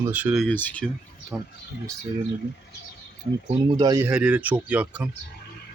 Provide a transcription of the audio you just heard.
Da şöyle gözüküyor. Tam gösteremedim. Hani konumu da iyi, her yere çok yakın.